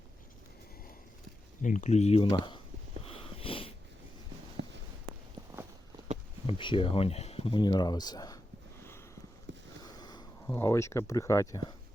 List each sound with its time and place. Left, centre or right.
1.6 s speech: left
3.0 s sniff: left
4.6 s a sound: right
6.5 s speech: centre
9.5 s a sound: right
9.8 s speech: centre